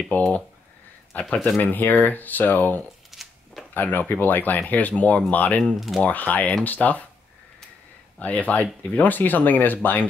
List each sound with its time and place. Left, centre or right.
0.1 s speech: left
3.1 s a sound: centre
3.7 s speech: left
5.8 s speech: centre
6.0 s speech: left
8.2 s speech: left